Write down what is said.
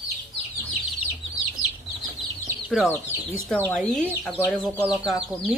Pronto, estão aí. Agora eu vou colocar a comida.